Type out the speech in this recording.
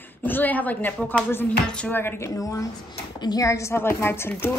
Usually I have like nipple covers in here too. I gotta get new ones. And here I just have like my to-do